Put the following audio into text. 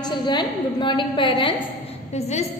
Children, good morning parents. This is